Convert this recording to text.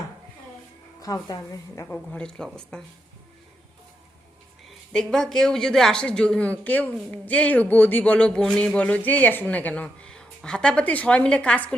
খাও তাহলে। দেখো ঘরের কি অবস্থা। দেখবা কেউ যদি আসে, কেউ যেই হোক, বৌদি বলো, বোনে বলো, যেই আসুক না কেন, হাতাপাতি সবাই মিলে কাজ করলে।